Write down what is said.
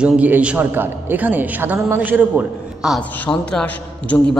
জঙ্গি এই সরকার। এখানে সাধারণ মানুষের ওপর আজ সন্ত্রাস, জঙ্গিবাদ।